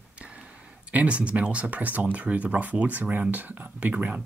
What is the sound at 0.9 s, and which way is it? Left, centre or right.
Speech, right.